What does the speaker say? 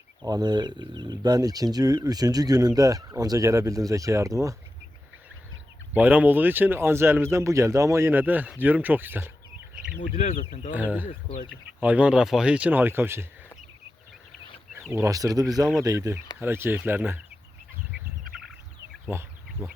Hani ben ikinci, üçüncü gününde anca gelebildim Zeki yardıma. Bayram olduğu için anca elimizden bu geldi ama yine de diyorum çok güzel. Modüler zaten devam edeceğiz kolayca. Hayvan refahı için harika bir şey. Uğraştırdı bizi ama değdi. Hele keyiflerine. Bak bak.